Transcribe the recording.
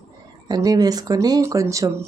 అన్నీ వేసుకొని కొంచెం.